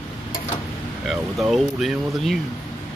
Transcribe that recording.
Out with the old, in with the new.